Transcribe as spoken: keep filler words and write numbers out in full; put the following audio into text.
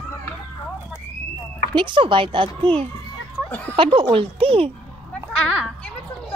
Nicht so weit, Ati. Paduol, ti. Ah.